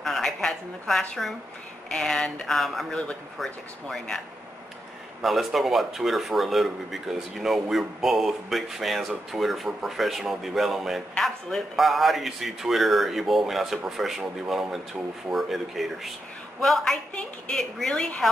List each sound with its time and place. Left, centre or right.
0.0 s a sound: centre
1.9 s speech: centre
5.2 s speech: centre
17.1 s speech: centre
17.6 s speech: centre